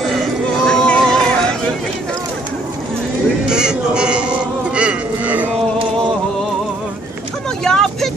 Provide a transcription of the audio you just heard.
Come on, y'all. Pick.